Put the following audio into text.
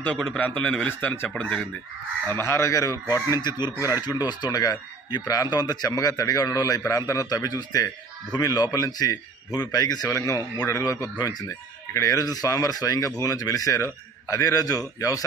కూడిన ప్రాంతంలో నేను వెలుస్తానని చెప్పడం జరిగింది. ఆ మహారాజు గారు కోట నుంచి తూర్పుగా నడుచుకుంటూ వస్తుండగా ఈ ప్రాంతం అంతా చెమ్మగా తడిగా ఉండడం వల్ల ఈ ప్రాంతాన్ని తవ్వి చూస్తే భూమి లోపల నుంచి భూమి పైకి శివలింగం 3 అడుగుల వరకు ఉద్భవించింది. ఇక్కడ ఏ రోజు స్వామివారు స్వయంగా భూమి నుంచి వెలిసారో అదే రోజు వ్యవసాయ.